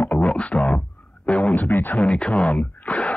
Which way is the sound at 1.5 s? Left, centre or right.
Left.